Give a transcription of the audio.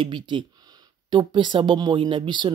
Te, topesa bomoi na biso.